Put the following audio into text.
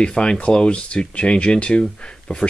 Find clothes to change into, but for